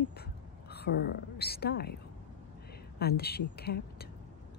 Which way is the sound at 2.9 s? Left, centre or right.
Left.